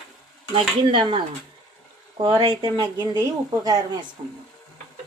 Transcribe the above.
మగ్గిందమ్మా కూర అయితే మగ్గింది. ఉప్పు కారం వేసుకుందాం.